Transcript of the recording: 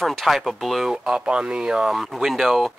Type of blue up on the window.